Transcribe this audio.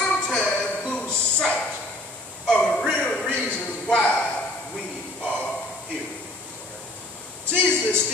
Sometimes lose sight of the real reasons why we are here. Jesus.